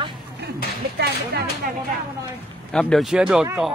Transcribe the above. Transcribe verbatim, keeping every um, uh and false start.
ไม่ใกล้ไม่ใกล้ไม่ใกล้ไม่ใกล้ ครับเดี๋ยวเชื้อโดดเกาะ